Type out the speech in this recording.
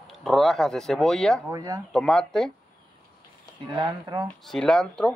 Rodajas de cebolla, tomate, cilantro.